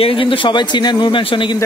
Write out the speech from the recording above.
কিন্তু সবাই চিনে, নূর ম্যানশনে কিন্তু।